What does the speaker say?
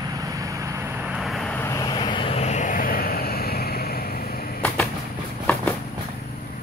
(no speech)